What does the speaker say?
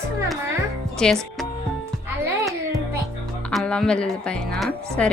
చేసు అల్లం వెల్లుల్లిపాయన సరే.